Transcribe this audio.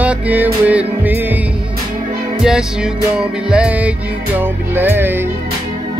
Fucking with me. Yes, you gon' be late, you gon' be late.